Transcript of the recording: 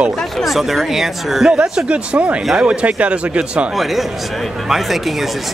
So their answer. No, that's a good sign. Yeah. I would take that as a good sign. Oh, it is. My thinking is it's